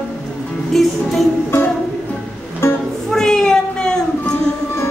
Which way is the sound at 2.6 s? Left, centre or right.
Left.